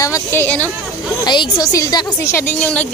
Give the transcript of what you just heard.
Salamat kay ano, kay Igso Silda kasi siya din yung nag